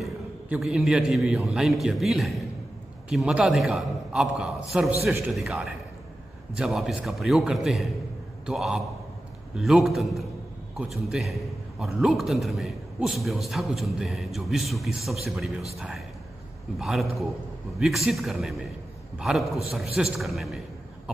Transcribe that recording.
क्योंकि India TV online की appeal है कि मताधिकार आपका सर्वश्रेष्ठ अधिकार है। जब आप इसका प्रयोग करते हैं तो आप लोकतंत्र को चुनते हैं और लोकतंत्र में उस व्यवस्था को चुनते हैं जो विश्व की सबसे बड़ी व्यवस्था है। भारत को विकसित करने में, भारत को सर्वश्रेष्ठ करने में।